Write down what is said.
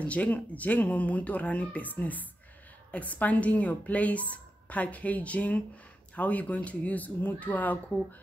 Njengomuntu run business, expanding your place, packaging, how you're going to use umuthi wakho.